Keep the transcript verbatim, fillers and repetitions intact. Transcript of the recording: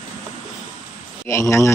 Nganga.